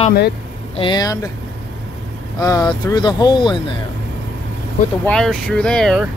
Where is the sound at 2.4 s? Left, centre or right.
Centre.